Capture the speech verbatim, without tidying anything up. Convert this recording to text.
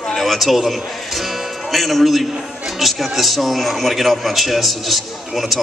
You know, I told him, man, I really just got this song I want to get off my chest. I just want to talk.